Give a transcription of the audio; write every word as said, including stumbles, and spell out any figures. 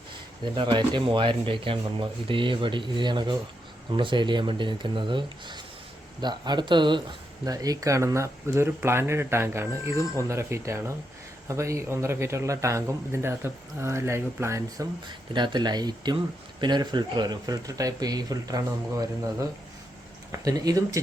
ഇതിന്റെ റേറ്റ് മൂവായിരം രൂപയ്ക്കാണ് നമ്മൾ ഇതേപടി ഇതേ കണക്ക് നമ്മൾ സെയിൽ ചെയ്യാൻ വേണ്ടി നിൽക്കുന്നത്. ദാ അടുത്തത് ദാ ഈ കാണുന്ന ഇതൊരു പ്ലാന്റഡ് ടാങ്കാണ്. ഇതും ഒന്നര ഫീറ്റാണ്. അപ്പോൾ ഈ ഒന്നര ഫീറ്റുള്ള ടാങ്കും ഇതിന്റെ അകത്ത് ലൈവ് പ്ലാന്റ്സും ഇതിന്റെ അകത്ത് ലൈറ്റും പിന്നെ ഒരു ഫിൽറ്റർ വരും. ഫിൽറ്റർ ടൈപ്പ് ഈ ഫിൽറ്ററാണ് നമുക്ക് വരുന്നത്. പിന്നെ ഇതും.